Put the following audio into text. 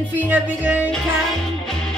Finger wickeln kann.